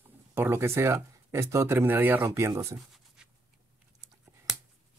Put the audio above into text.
Por lo que sea, esto terminaría rompiéndose.